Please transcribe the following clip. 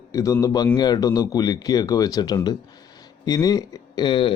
ഇതൊന്ന് ഭംഗിയായിട്ടൊന്ന് കുലുക്കിയൊക്കെ വെച്ചിട്ടുണ്ട്. ഇനി.